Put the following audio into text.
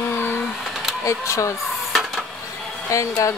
Echos. And